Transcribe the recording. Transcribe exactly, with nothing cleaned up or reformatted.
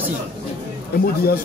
Un mot.